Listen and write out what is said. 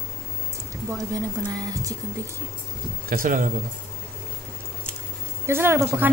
Boy भैया ने बनाया है चिकन, देखिए। कैसा लग रहा है पापा? कैसा लग रहा है पापा खाने?